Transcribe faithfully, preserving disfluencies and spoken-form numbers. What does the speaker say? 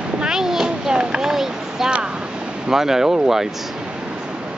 My hands are really soft. Mine are all white.